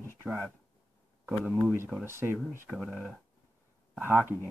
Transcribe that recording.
Just drive. Go to the movies, go to Savers, go to a hockey game.